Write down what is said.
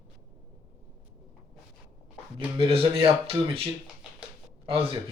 Dün birazını yaptığım için az yapacağım.